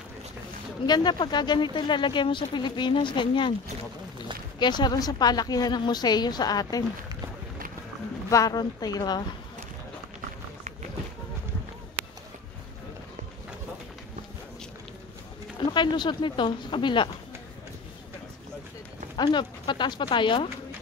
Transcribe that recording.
Ang ganda pagka ganito lalagay mo sa Pilipinas, ganyan. Kesa rin sa palakihan ng museo sa atin. Baron Taylor. Ano kay lusot nito sa kabila? Ano, pataas pa tayo?